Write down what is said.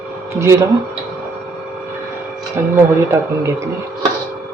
जिरं आणि मोहरी टाकून घेतली.